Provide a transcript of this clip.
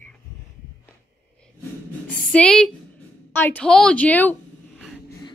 See? I told you.